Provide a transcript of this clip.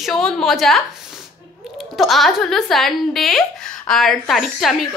ভীষণ মজা। তো আজ হলো সানডে, আর তারিখটা আমি